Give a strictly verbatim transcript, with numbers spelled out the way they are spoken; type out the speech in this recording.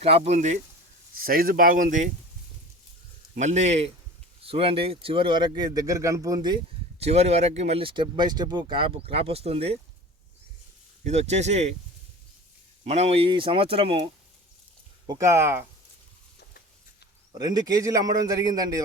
Crop ఉంది, size బాగుంది. మళ్ళీ చూడండి, చివరి వరకు దగ్గర కనుపు ఉంది. చివరి వరకు మళ్ళీ step by step crop crop వస్తుంది. ఇది వచ్చేసి మనం ఈ సంవత్సరము ఒక రెండు కేజీలు అమ్మడం జరిగిందండి.